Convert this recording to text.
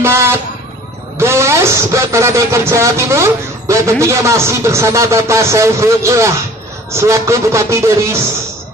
Selamat gowes buat para biker Jawa Timur dan tentunya masih bersama Bapak Saiful Ilah selaku Bupati dari.